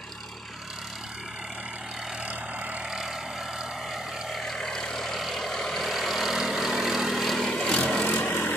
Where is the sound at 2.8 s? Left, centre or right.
Centre.